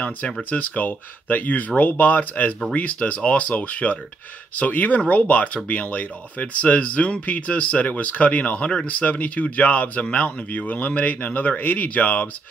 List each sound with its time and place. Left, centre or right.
0.4 s speech: left